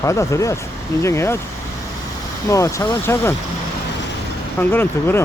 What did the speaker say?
받아들여야죠. 인정해야죠. 뭐 차근차근 한 걸음 두 걸음.